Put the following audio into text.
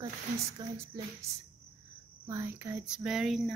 Look at this guys place. My God, it's very nice.